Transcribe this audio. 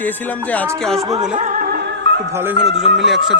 চেয়েছিলাম যে আজকে আসবো বলে, খুব ভালোই হলো দুজন মিলে একসাথে।